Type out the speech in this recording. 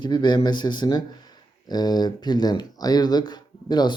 Gibi BMS'sini pilden ayırdık. Biraz